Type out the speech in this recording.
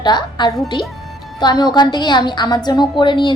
আর রুটি। তো আমি ওখান থেকেই আমি আমার জন্য করে নিয়ে।